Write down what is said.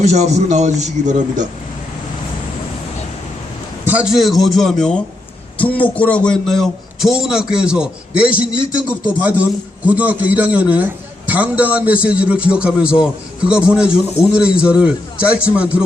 잠시 앞으로 나와주시기 바랍니다. 파주에 거주하며 특목고라고 했나요? 좋은 학교에서 내신 1등급도 받은 고등학교 1학년의 당당한 메시지를 기억하면서 그가 보내준 오늘의 인사를 짧지만 들어.